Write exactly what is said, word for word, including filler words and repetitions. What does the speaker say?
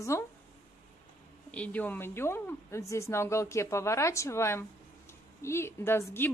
Идем, идем. Здесь на уголке поворачиваем и до сгиба.